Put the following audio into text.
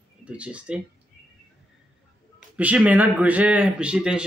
Etu cheez te bishi mehnat kurise, bishi tension.